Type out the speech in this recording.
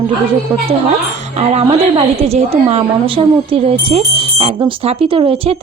পুজো করতে হয়। আর আমাদের বাড়িতে যেহেতু মা মনসার মূর্তি রয়েছে, একদম স্থাপিত রয়েছে।